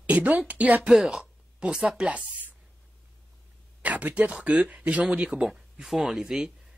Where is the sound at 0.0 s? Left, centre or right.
Right.